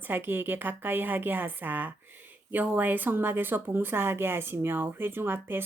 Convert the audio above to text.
자기에게 가까이 하게 하사 여호와의 성막에서 봉사하게 하시며 회중 앞에.